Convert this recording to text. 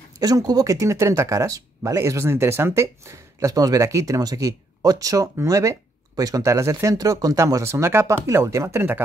Es un cubo que tiene 30 caras, ¿vale? Es bastante interesante. Las podemos ver aquí, tenemos aquí 8, 9, podéis contar las del centro, contamos la segunda capa y la última, 30 capas.